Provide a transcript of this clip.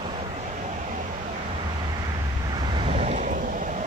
(no speech)